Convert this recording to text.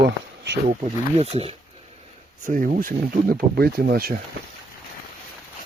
Ще опадів є цих. Цей гусінь, він тут не побиті, наче.